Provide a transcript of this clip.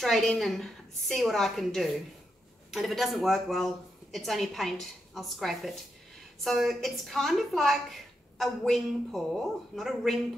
Straight in and see what I can do. And if it doesn't work, well, it's only paint. I'll scrape it. So it's kind of like a wing pour, not a ring.